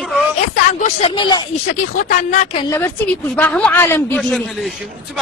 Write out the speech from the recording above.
ئێستا ئەنگۆ شەرمێ لە ئیشەکەی خۆتان ناکەن، لەبەرچی بیکوژ؟ با هەموو عالەم بیبینی.